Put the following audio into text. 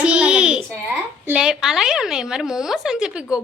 లే, అలాగే ఉన్నాయి మరి మోమోస్ అని చెప్పి.